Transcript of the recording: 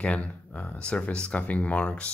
Again, surface scuffing marks.